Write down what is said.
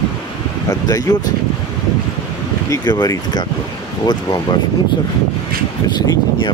Отдает и говорит, как бы, вот вам ваш мусор, жрите, не.